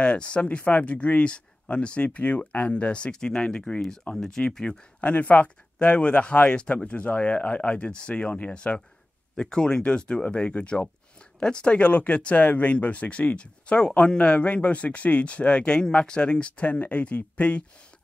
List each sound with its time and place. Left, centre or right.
0.0 s speech: left
13.7 s speech: centre